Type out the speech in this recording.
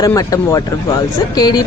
Mattam water falls KD.